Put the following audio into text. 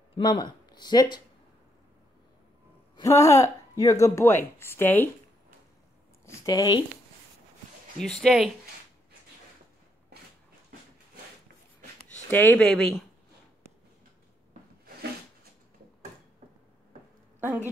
Mama, sit. You're a good boy. Stay. Stay. You stay. Stay, baby. I can get